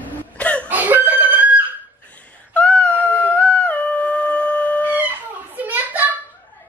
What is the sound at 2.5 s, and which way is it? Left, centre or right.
Dog, centre.